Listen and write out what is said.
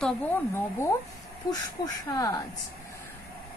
তব নব পুষ্পসাজ।